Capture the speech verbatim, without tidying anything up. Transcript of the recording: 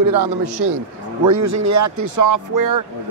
On the machine. We're using the Acti software.